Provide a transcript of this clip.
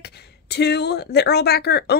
To the Irlbacher.